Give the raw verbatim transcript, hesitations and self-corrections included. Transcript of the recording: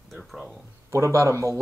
Their problem. What about a